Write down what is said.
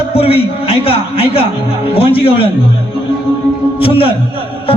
पूर्वी ऐका ऐका, गोवांची गवळण सुंदर.